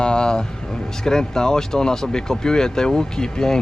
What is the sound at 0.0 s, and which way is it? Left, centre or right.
Vehicle, centre.